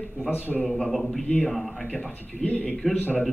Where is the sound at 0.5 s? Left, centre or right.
Centre.